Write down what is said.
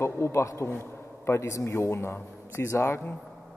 Beobachtung bei diesem Jona. Sie sagen,